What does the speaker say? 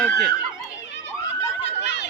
Okay.